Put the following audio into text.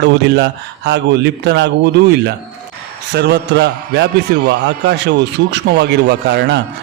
ಮಾಡುವುದಿಲ್ಲ ಹಾಗೂ ಲಿಪ್ತನಾಗುವುದೂ ಇಲ್ಲ. ಸರ್ವತ್ರ ವ್ಯಾಪಿಸಿರುವ ಆಕಾಶವು ಸೂಕ್ಷ್ಮವಾಗಿರುವ ಕಾರಣ.